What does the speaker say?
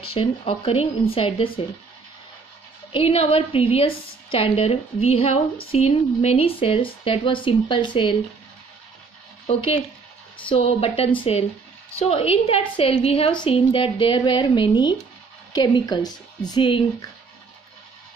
Occurring inside the cell. In our previous standard, we have seen many cells that was simple cell, okay, so button cell. So in that cell we have seen that there were many chemicals, zinc,